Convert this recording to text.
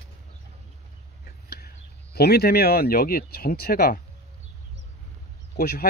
봄이 되면 여기 전체가 꽃이